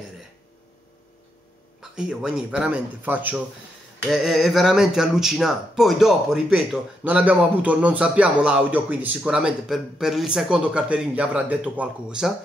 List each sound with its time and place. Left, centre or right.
1.8 s speech: centre